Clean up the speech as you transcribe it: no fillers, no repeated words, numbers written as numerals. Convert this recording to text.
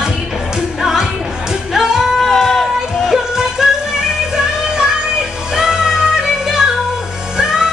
Tonight, tonight, you're like a laser light burning down.